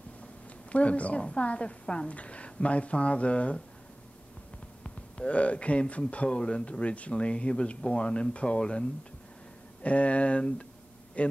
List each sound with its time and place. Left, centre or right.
0.7 s a woman's voice: left
4.8 s speech: left
9.8 s a woman's voice: left